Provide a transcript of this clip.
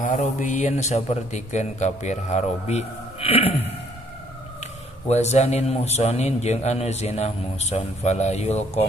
Harobiyin sapertikeun kafir harobi. Wazanin muhsonin jeung anu zinah muhson fala yulqa.